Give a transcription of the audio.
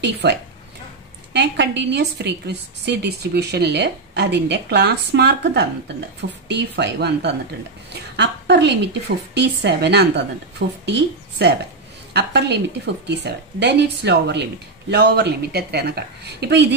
55. Continuous frequency ഡിസ്ട്രിബ്യൂഷനിൽ അതിന്റെ class mark തന്നിട്ടുണ്ട്, 55 ആണ് തന്നിട്ടുണ്ട്. അപ്പർ ലിമിറ്റ് 57 ആണ് തന്നിട്ടുണ്ട്, 57, upper limit 57. Then its lower limit, lower limit എത്രയാണെന്ന് കാണാം. ഇപ്പൊ.